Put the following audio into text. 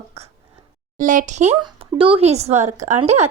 Let him do his work అంటే.